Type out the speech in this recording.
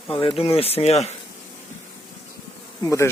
Але я думаю, сім'я буде.